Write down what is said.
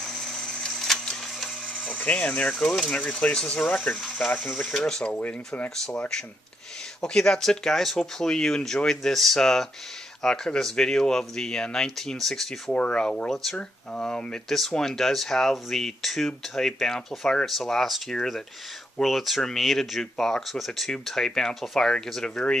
Okay, and there it goes, and it replaces the record. Back into the carousel, waiting for the next selection. Okay, that's it, guys. Hopefully you enjoyed this this video of the 1964 Wurlitzer. This one does have the tube-type amplifier. It's the last year that Wurlitzer made a jukebox with a tube-type amplifier. It gives it a very